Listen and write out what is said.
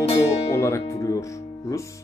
Do olarak vuruyoruz.